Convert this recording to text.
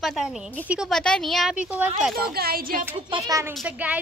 पता नहीं है, किसी को पता नहीं है, आप ही को बस पता है। गाइस आपको पता नहीं था गाइस।